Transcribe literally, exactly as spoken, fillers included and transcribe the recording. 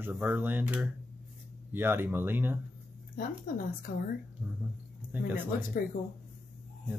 There's a Verlander, Yadi Molina. That's a nice card. Mm-hmm. I think I mean, it looks pretty cool. Yeah,